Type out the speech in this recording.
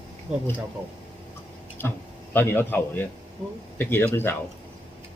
ว่าผู้สาวเขา อ้าวตอนนี้เราเฒ่าเนี่ย ตะกี้เราเป็นสาว